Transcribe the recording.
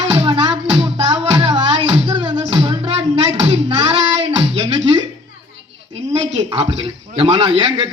இவனா பூட்டா வரவா எங்கிருந்து வந்து சொல்றா நக்கி நாராயணன். என்னைக்கு? இன்னைக்கு. அப்படி சொல்லு. ஏம்மா, நான் ஏன்?